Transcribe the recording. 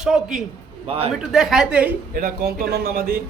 Shocking. আমি একটু দেখাই দেই। এটা কন্ত নন নামাদি।